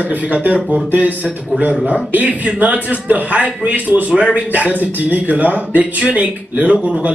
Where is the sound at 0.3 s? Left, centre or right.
Right.